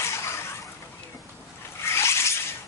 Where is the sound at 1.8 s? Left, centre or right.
Left.